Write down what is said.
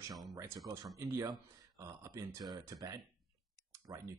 Shown, right? So it goes from India up into Tibet, right? And you